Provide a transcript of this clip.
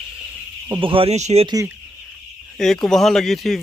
और बुखारियाँ 6 थी, एक वहाँ लगी थी।